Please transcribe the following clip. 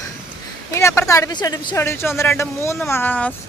ഇതിനപ്പുറത്ത് അടുപ്പിച്ച് അടുപ്പിച്ച് അടുപ്പിച്ച് 1 2 3 മാസം.